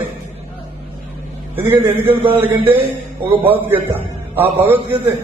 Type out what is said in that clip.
ఎందుకంటే ఎన్నికల ప్రణాళిక అంటే ఒక భగవద్గీత. ఆ భగవద్గీత.